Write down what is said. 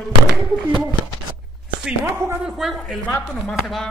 Productor ejecutivo, si no ha jugado el juego, el vato nomás se va.